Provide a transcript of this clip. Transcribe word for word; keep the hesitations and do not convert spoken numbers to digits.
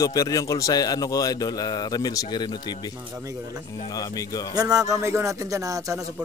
Pero yung call sa ano ko, idol, uh, Ramil Sigarino T V. Mga kamigo na lang. Mm, amigo. Yan mga kamigo natin dyan at sana support.